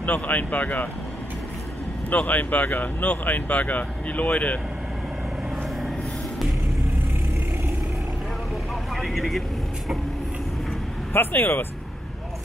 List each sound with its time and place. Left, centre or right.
0.0 s speech: left
2.0 s speech: left
8.9 s vehicle: centre
11.1 s speech: left